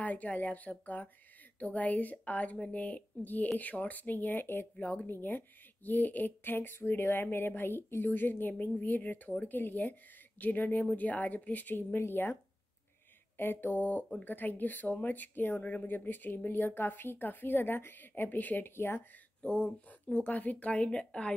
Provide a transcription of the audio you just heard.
हाल चाल है आप सबका। तो गाइज़ आज मैंने ये एक शॉर्ट्स नहीं है, एक व्लॉग नहीं है, ये एक thanks video है मेरे भाई इल्यूजन गेमिंग वीर राठौड़ के लिए, जिन्होंने मुझे आज अपनी स्ट्रीम में लिया। तो उनका thank you so much कि उन्होंने मुझे अपनी स्ट्रीम में लिया और काफ़ी काफ़ी ज़्यादा अप्रिशिएट किया। तो वो काफ़ी काइंड।